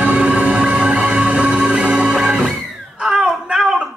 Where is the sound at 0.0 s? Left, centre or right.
Right.